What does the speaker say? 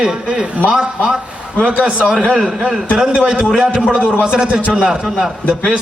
Mark வேர்க்கர்ஸ் அவர்கள் திறந்து வைத்து உரையாற்றும் பொழுது ஒரு வசனத்தை சொன்னார். இந்த.